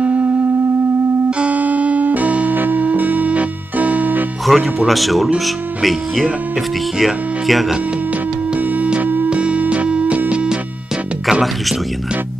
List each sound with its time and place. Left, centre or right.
1.4 s music: right
4.5 s speech: right
4.8 s speech: centre
8.8 s music: right
9.3 s music: right